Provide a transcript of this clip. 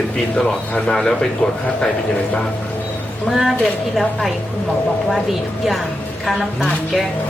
ปีตลอดผ่านมาแล้วไปตรวจค่าไตเป็นยังไงบ้าง เมื่อเดือนที่แล้วไปคุณหมอบอกว่าดีทุกอย่าง ค่าน้ำตาลแก้